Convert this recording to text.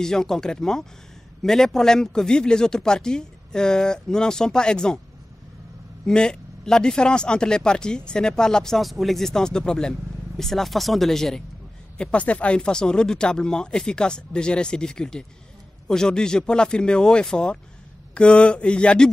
Concrètement, mais les problèmes que vivent les autres partis, nous n'en sommes pas exempts. Mais la différence entre les partis, ce n'est pas l'absence ou l'existence de problèmes, mais c'est la façon de les gérer. Et PASTEF a une façon redoutablement efficace de gérer ces difficultés. Aujourd'hui, je peux l'affirmer haut et fort qu'il y a du